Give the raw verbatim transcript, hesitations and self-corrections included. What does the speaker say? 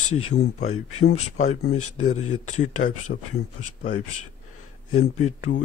See Hume pipe. Hume's pipe means there is a three types of Hume's pipes: N P two.